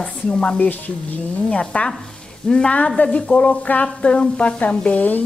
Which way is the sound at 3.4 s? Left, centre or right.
Left.